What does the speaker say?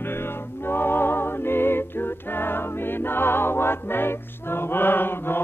No need to tell me now what makes the world go.